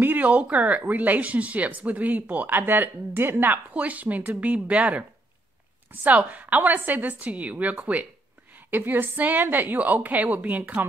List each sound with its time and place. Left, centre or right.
0.0 s speech: right
3.7 s speech: right
5.9 s speech: right